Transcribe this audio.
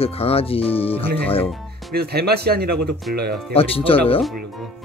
강아지 같아요. 네. 그래서 달마시안이라고도 불러요. 아, 진짜로요? 부르고.